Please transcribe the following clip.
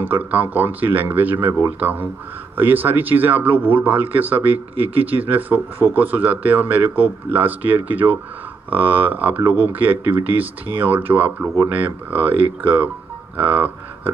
करता हूँ, कौन सी लैंग्वेज में बोलता हूँ, ये सारी चीज़ें आप लोग भूल भाल के सब एक ही चीज़ में फोकस हो जाते हैं। और मेरे को लास्ट ईयर की जो आप लोगों की एक्टिविटीज़ थी और जो आप लोगों ने एक।